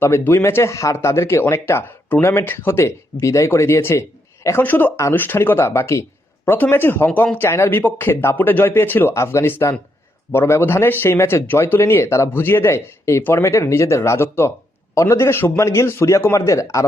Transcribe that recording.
তবে দুই ম্যাচে হার তাদেরকে অনেকটা টুর্নামেন্ট হতে বিদায় করে দিয়েছে। এখন শুধু আনুষ্ঠানিকতা বাকি। প্রথম ম্যাচে হংকং চায়নার বিপক্ষে দাপুটে জয় পেয়েছিল আফগানিস্তান। বড় ব্যবধানে সেই ম্যাচে জয় তুলে নিয়ে তারা বুঝিয়ে দেয় এই ফরম্যাটের নিজেদের রাজত্ব। অন্যদিকে শুভমান গিল, সূর্যকুমারদের আরব।